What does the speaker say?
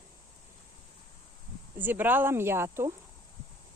Зібрала м'яту.